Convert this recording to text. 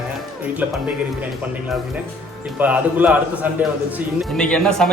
வீட்டில் பன்றிக்கறி பிரியாணி பண்ணுறீங்களா அப்படின்னு. இப்போ அதுக்குள்ளே அடுத்த சண்டே வந்துருச்சு. இன்றைக்கி என்ன சமையல்?